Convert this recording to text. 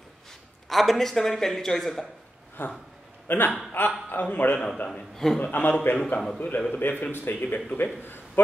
આ બંને જ તમારી પહેલી ચોઈસ હતા? હા, ના, આ હું મળ્યો નહોતા. અમે આ મારું પહેલું કામ હતું, એટલે હવે તો બે ફિલ્મ્સ થઈ ગઈ back to back.